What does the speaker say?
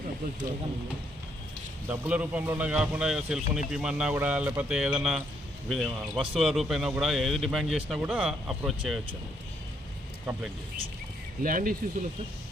డబ్బుల రూపంలోనే కాకుండా సెల్ ఫోన్ ఇప్పిమన్నా కూడా, లేకపోతే ఏదన్నా వస్తువుల రూపేణా కూడా ఏది డిమాండ్ చేసినా కూడా అప్రోచ్ చేయొచ్చు, కంప్లైంట్ చేయొచ్చు. Land ఇష్యూస్లో sir?